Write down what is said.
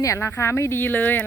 เนี่ยราคาไม่ดีเลย